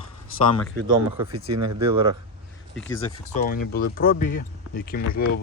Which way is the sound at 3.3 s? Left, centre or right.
Left.